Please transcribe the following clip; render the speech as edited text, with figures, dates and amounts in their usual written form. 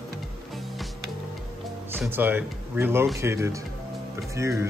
Since I relocated the fuse